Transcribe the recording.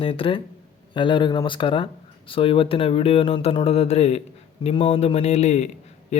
ಸ್ನೇಹಿತರೆ, ಎಲ್ಲರಿಗೂ ನಮಸ್ಕಾರ. ಸೊ ಇವತ್ತಿನ ವಿಡಿಯೋ ಏನು ಅಂತ ನೋಡೋದಾದರೆ, ನಿಮ್ಮ ಒಂದು ಮನೆಯಲ್ಲಿ.